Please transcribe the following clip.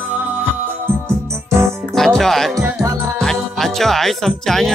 Aqcawq aqyuif sanqcav nya.